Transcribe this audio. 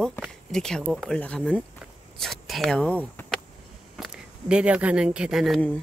이렇게 하고 올라가면 좋대요. 내려가는 계단은.